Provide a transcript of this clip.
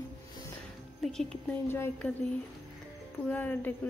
देखिए कितना एंजॉय कर रही है पूरा।